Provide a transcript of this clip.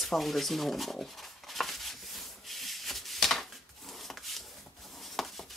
Fold as normal.